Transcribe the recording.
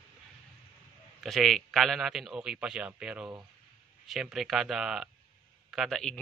Kasi kala natin okay pa siya, pero syempre kada.